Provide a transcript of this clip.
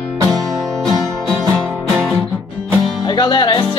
Aí galera, essa